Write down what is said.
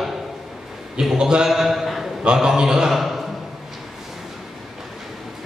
Dịch vụ cộng thêm. Rồi còn gì nữa không?